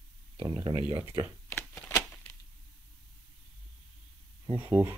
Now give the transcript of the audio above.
Ton näköinen jätkä. Huhhuh.